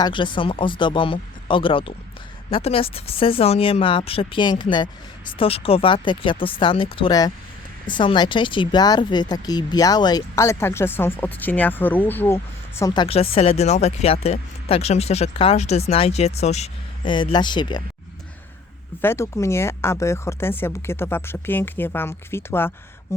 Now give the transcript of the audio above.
Także są ozdobą ogrodu. Natomiast w sezonie ma przepiękne, stożkowate kwiatostany, które są najczęściej barwy takiej białej, ale także są w odcieniach różu, są także seledynowe kwiaty, także myślę, że każdy znajdzie coś dla siebie. Według mnie, aby hortensja bukietowa przepięknie Wam kwitła,